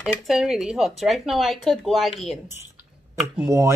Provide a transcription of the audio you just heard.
It's really hot. Right now I could go again. It more.